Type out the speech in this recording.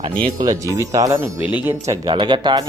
అనేకుల జీవితాలను వెలిగించగలగటానికి.